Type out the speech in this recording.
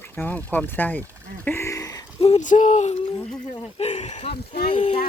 พี่น้องพร้อมใช้ 12,000 พร้อมใช้จ้า